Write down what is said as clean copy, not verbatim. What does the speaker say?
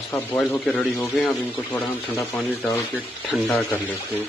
Pasta boil होकर ready हो गए हैं। अब इनको थोड़ा हम ठंडा पानी डाल के ठंडा कर लेते हैं।